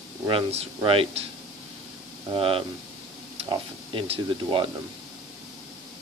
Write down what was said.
Runs right off into the duodenum.